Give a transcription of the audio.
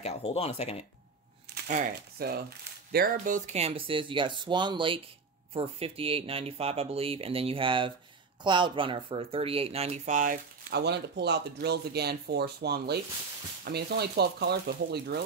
Hold on a second. All right, so there are both canvases. You got Swan Lake for $58.95, I believe, and then you have Cloudrunner for $38.95. I wanted to pull out the drills again for Swan Lake. I mean, it's only 12 colors, but holy drill.